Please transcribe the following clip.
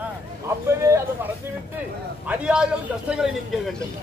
அப்பவே அதை மறந்துவிட்டு அடியார்கள் கஷ்டங்களை நீக்க வேண்டும்.